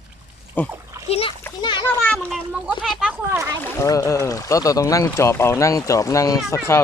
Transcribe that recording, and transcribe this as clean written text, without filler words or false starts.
ที่น่ะเราว่ามันมองก็ไทยปลาคอหลายแบบ เออ ต้องนั่งจอบเอา นั่งจอบ นั่งสักคราว